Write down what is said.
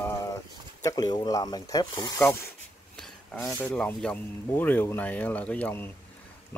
Chất liệu làm bằng thép thủ công. Cái lòng dòng búa rìu này là cái dòng.